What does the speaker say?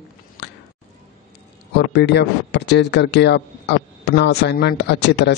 और PDF purchase करके आप अपना असाइनमेंट अच्छी तरह।